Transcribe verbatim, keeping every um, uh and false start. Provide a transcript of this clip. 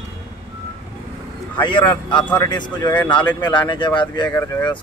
Higher authorities को जो है नॉलेज में लाने के बाद भी अगर जो है।